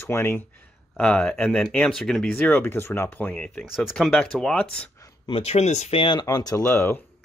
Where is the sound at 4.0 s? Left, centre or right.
Centre.